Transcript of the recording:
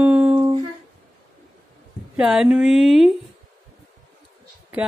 Shanvi.